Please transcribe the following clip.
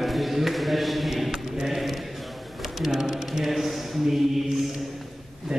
Just do it the best you can, okay? You know, hips, knees.